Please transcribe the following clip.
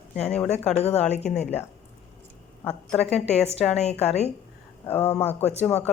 ഞാനിവിടെ കടുക് താളിക്കുന്നില്ല. അത്രയ്ക്കും ടേസ്റ്റാണ് ഈ കറി. കൊച്ചുമക്കൾ.